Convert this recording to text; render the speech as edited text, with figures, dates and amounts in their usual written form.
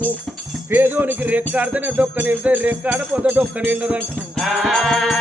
పేదోనికి రెక్కాడితేనే డొక్క నిండితే, రెక్కాడపోతే డొక్క నిండదంట.